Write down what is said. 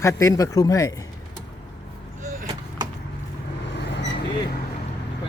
ผ้าเต็นท์ประคลุมให้ นี่